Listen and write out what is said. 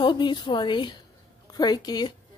LB20, Cranky.